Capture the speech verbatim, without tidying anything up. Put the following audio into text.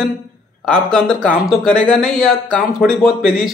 आपका अंदर काम तो करेगा नहीं, या काम थोड़ी बहुत पहले।